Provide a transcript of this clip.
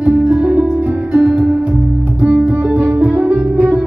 (no speech)